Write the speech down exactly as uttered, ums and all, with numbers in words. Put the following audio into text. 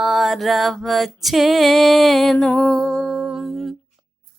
వచ్చేను.